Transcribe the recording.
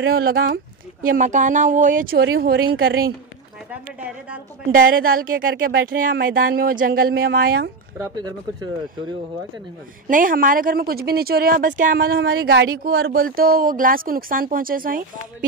रहे हो लोग ये मकाना वो ये चोरी हो रही कर रही, डेरे डाल के करके बैठ रहे हैं मैदान में, वो जंगल में वहाँ। पर आपके घर में कुछ चोरी हुआ क्या नहीं हुआ? नहीं, हमारे घर में कुछ भी नहीं चोरी हुआ। बस क्या है मालूम हमारी गाड़ी को और बोल तो वो ग्लास को नुकसान पहुंचे सो ही।